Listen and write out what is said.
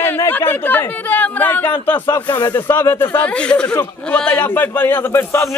नहीं कान तो नहीं कान तो सब काम हेतै, सब हेतै, सब चीज हेतै। चुप तू ओतऽ आ बैठ, बढ़िया से बैठ, सब।